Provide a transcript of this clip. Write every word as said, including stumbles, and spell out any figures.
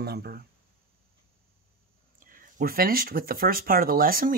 Number. We're finished with the first part of the lesson. We